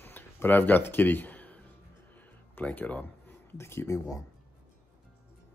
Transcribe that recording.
But I've got the kitty blanket on to keep me warm.